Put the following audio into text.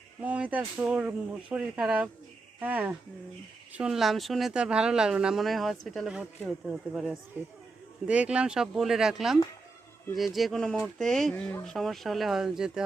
মৌমিতার শরীর খারাপ, হ্যাঁ শুনলাম, শুনে তো আর ভালো লাগলো না, মনে হয় হসপিটালে ভর্তি হতে হতে পারে আজকে। দেখলাম, সব বলে রাখলাম যে যে কোনো মুহূর্তে সমস্যা হলে যেতে।